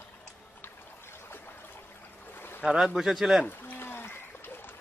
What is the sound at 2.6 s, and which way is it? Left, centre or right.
Speech, centre.